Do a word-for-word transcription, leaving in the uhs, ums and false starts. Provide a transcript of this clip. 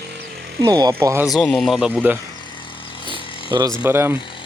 Ну, а по газону треба буде, розберемо.